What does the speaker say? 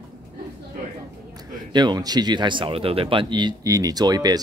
因为我们器具太少了，对不对？不然你做一杯。